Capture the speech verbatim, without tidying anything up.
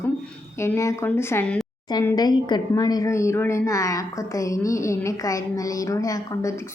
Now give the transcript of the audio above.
ಎಣ್ಣೆ ಹಾಕ್ಕೊಂಡು ಸಣ್ಣ ಸಣ್ಣದಾಗಿ ಕಟ್ ಮಾಡಿರೋ ಈರುಳ್ಳಿನ ಹಾಕ್ಕೋತಾ ಇದ್ದೀನಿ. ಎಣ್ಣೆ ಕಾಯ್ದ ಮೇಲೆ ಈರುಳ್ಳಿ ಹಾಕ್ಕೊಂಡು ಅದಕ್ಕೆ.